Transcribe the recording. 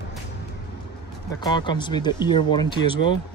The car comes with the year warranty as well.